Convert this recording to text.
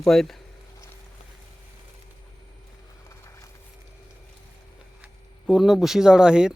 आहेत. पूर्ण बुशी झाडं आहेत.